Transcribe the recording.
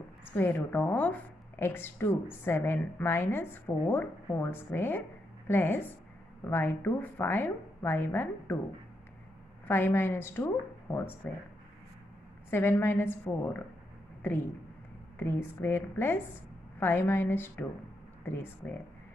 Square root of x2 7 minus 4 whole square plus y2 5 y1 2, 5 minus 2 whole square, 7 minus 4 3, 3 square plus 5 minus 2 3 square.